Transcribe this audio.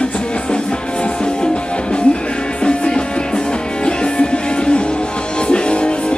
(no speech)